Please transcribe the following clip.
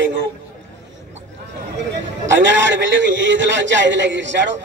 Anganwadi building ఈదిలోంచి 5 లక్షలు ఇచ్చాడు.